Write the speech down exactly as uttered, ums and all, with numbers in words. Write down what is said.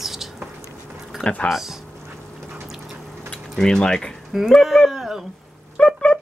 That's hot. You mean like... No.